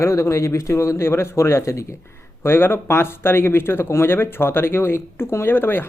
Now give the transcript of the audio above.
দেখুন এই যে বৃষ্টিগুলো কিন্তু এবারে সরে যাচ্ছে দিকে হয়ে গেল। 5 তারিখে বৃষ্টিপাত কমে যাবে, 6 তারিখেও একটু কমে যাবে, তবে।